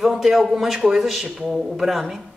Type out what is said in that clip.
Vão ter algumas coisas, tipo o Brahmi.